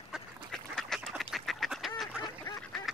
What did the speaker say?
(no speech)